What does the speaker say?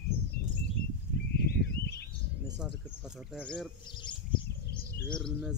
يعني صافي كتبقى تعطيها غير الماء.